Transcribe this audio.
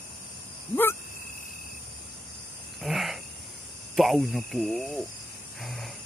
Bau na po.